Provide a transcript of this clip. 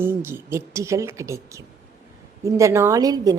நீங்கி வெற்றிகள் கிடைக்கும். இந்த நாளில்.